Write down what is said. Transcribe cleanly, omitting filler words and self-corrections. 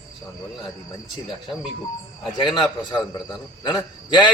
So అందువలన అది మంచి లక్షణం. మీకు ఆ జగన్నాథ ప్రసాదం పెడతాను నాన్న. జై.